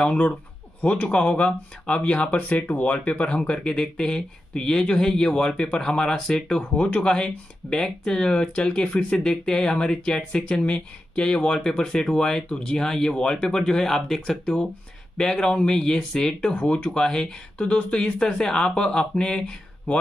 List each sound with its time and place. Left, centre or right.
0.7 s speech: left
2.3 s speech: left; by 6.6 s centre
6.7 s speech: left
12.7 s speech: centre
17.0 s speech: centre
17.6 s speech: left